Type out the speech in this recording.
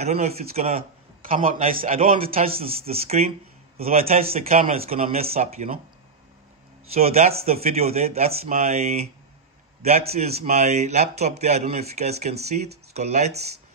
I don't know if it's gonna come out nice. I don't want to touch the screen, because if I touch the camera, it's gonna mess up, you know. So that's the video there. That is my laptop there. I don't know if you guys can see it. It's got lights.